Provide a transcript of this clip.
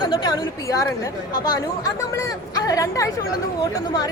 തൊട്ട് അനുവിന് PR ഉണ്ട്. അപ്പൊ അനു അത് നമ്മള് രണ്ടാഴ്ച കൊണ്ടൊന്നും വോട്ടൊന്നും മാറി.